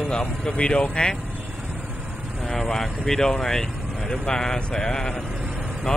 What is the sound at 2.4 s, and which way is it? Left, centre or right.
Speech, centre.